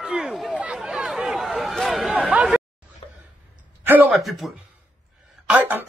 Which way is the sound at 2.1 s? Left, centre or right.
Right.